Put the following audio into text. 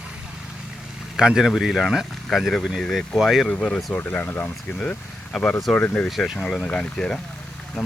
കാഞ്ചനപുരിയിലാണ്. കാഞ്ചനപുരിയിലെ Kwai river റിസോർട്ടിലാണ് താമസിക്കുന്നത്. അപ്പോൾ റിസോർട്ടിന്റെ വിശേഷങ്ങളൊന്ന് കാണിച്ചു തരാം.